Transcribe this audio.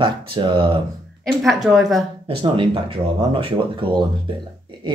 Impact driver. It's not an impact driver. I'm not sure what they call them. It's a bit like,